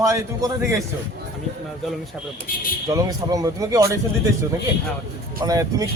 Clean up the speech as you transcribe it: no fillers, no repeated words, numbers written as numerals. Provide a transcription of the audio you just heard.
ভাই, তুমি কোথা থেকে এসছো? আমি আপনার জলঙ্গি সাবরামপুর। জলঙ্গি সাবরামপুর। তুমি কি অডিশন দিতে এসছো নাকি? হ্যাঁ। মানে তুমি।